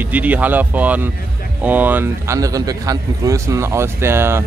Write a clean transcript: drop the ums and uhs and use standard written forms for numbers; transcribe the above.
Didi Hallervorden und anderen bekannten Größen aus der